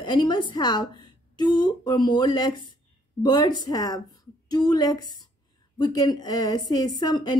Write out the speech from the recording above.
Animals have two or more legs. Birds have two legs. We can say some